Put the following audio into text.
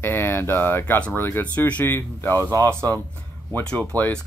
And got some really good sushi. That was awesome. Went to a place